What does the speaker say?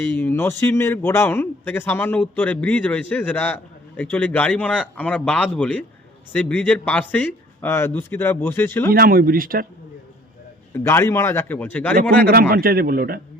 এই নসিমের গোডাউন থেকে সামান্য উত্তরে ব্রিজ রয়েছে, যেটা অ্যাকচুয়ালি গাড়ি মারা আমরা বাঁধ বলি, সেই ব্রিজের পাশেই দুষ্কৃতীরা বসেছিল। কি নাম ওই ব্রিজটার? গাড়ি মারা যাকে বলছে, গাড়ি মারা গ্রাম পঞ্চায়েতে বললো ওটা।